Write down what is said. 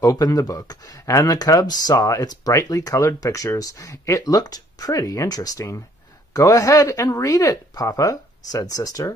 Opened the book, and the cubs saw its brightly colored pictures. It looked pretty interesting. "Go ahead and read it, Papa," said Sister.